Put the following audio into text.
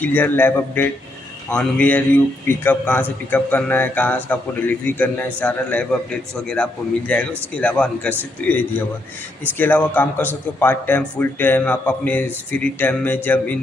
Clear live update on where you pickup, कहाँ से pickup करना है, कहाँ से आपको डिलीवरी करना है, सारा लाइव अपडेट्स वगैरह आपको मिल जाएगा। उसके अलावा अर्न कर सकते हो, ये दिया हुआ। इसके अलावा काम कर सकते हो part time, full time, आप अपने फ्री टाइम में जब इन।